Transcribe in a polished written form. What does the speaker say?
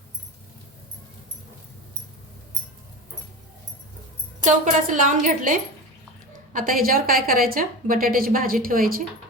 चौकड असं लावून घेतले. आता ह्याच्यावर काय करायचं, बटाट्याची भाजी ठेवायची.